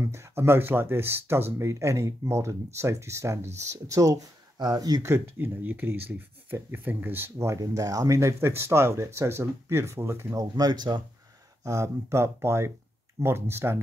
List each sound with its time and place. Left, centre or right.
0.0 s speech: right
4.6 s speech: right
5.0 s speech: right
7.5 s speech: right
10.5 s speech: right
11.6 s speech: right